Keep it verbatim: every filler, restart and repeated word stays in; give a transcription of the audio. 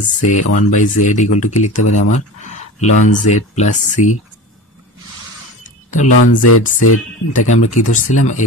Z one by z equal to কি লিখতে পারি আমার? Loan Z plus C. তো লন জেড, জেডটাকে আমরা কি ধরছিলাম?